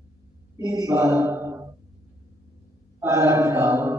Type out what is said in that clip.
Hindi ba parang ikaw?